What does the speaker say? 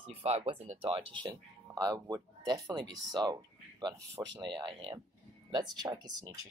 If I wasn't a dietitian, I would definitely be sold, but unfortunately I am. Let's check his nutrition.